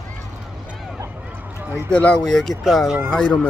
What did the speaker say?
Ahí está el agua y aquí está don Jairo.